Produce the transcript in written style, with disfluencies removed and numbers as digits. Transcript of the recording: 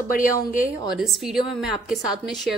बढ़िया होंगे। और इस वीडियो में मैं आपके साथ में शेयर